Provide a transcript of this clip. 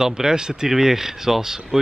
Dan bruist het hier weer zoals ooit.